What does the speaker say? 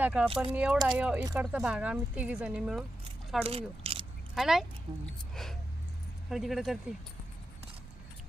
सकाळपर्यंत एवढा इकडचा भाग आम्ही तिघी जणी मिळून काढून घेऊ, हाय नाही? आणि तिकडे करते.